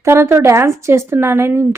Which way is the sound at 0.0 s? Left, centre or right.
Right.